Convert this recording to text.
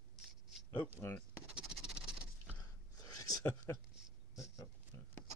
Nope. All right. 37. Nope.